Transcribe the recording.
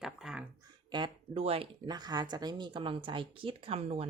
กับทางแอดด้วยนะคะ จะได้มีกำลังใจคิดคำนวณ